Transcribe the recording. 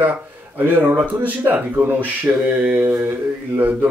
Avevano la curiosità di conoscere il Don